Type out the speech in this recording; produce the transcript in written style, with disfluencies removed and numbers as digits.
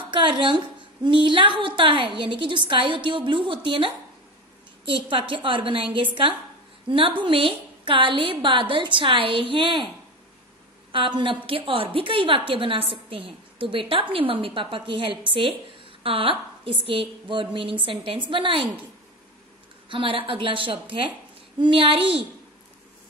का रंग नीला होता है, यानी कि जो स्काई होती है वो ब्लू होती है ना। एक वाक्य और बनाएंगे इसका। नभ में काले बादल छाए हैं। आप नभ के और भी कई वाक्य बना सकते हैं। तो बेटा अपने मम्मी पापा की हेल्प से आप इसके word meaning sentence बनाएंगे। हमारा अगला शब्द है न्यारी।